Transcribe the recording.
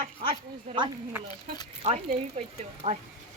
আয়। নেই পাইতো। আয়।